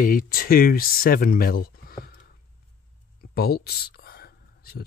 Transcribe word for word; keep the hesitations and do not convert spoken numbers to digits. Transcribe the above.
Two seven mil bolts. So